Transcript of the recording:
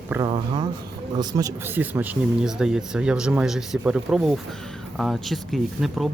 Прага. Всі смачні, мені здається. Я вже майже всі перепробував. А чизкейк не пробував.